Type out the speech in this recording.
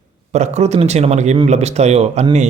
ప్రకృతి నుంచి మనకి ఏమేమి లభిస్తాయో అన్నీ.